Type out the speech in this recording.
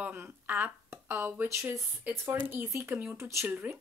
app, which is, it's for an easy commute to children.